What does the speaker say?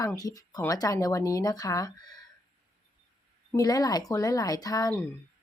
ฟังคลิปของอาจารย์ในวันนี้นะคะ มีหลาย ๆ คนหลาย ๆ ท่าน